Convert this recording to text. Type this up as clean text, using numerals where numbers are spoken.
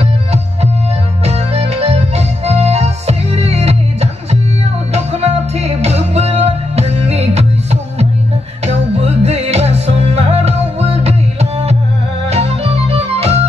(no speech)